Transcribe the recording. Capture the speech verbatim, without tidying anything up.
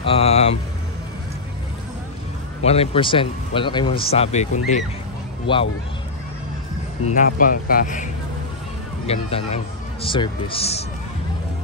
Um, one hundred percent wala kayong masasabi kundi wow, napaka ganda ng service.